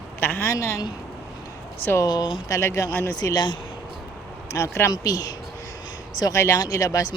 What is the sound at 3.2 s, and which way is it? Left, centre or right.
Speech, left.